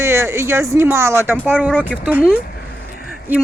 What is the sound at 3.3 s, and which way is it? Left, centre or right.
Speech, right.